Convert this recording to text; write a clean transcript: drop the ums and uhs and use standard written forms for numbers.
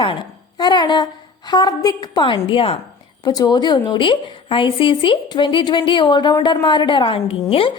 ആരാണ്? ഹാർദിക് പാണ്ഡ്യ. അപ്പോൾ ചോദ്യം ഒന്നുകൂടി, ICC 2020 ഓൾറൗണ്ടർമാരുടെ റാങ്കിങ്ങിൽ